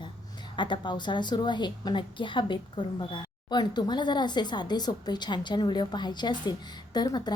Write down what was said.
आता पावसाळा सुरू आहे, मग नक्की हा बेत करून बघा. पण तुम्हाला जर असे साधे सोपे छान छान व्हिडिओ पाहायचे असतील तर मात्र.